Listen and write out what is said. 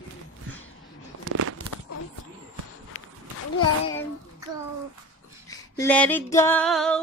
Let it go. Let it go.